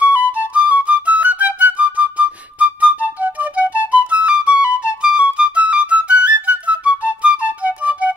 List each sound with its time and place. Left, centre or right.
0.0 s flute: centre